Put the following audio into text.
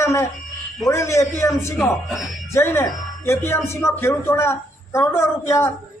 અમે બોડેલી એપીએમસીમાં જઈને એપીએમસીમાં ખેડૂતોના કરોડો રૂપિયા.